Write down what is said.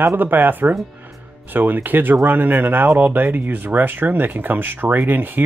Out of the bathroom. So when the kids are running in and out all day to use the restroom, they can come straight in here.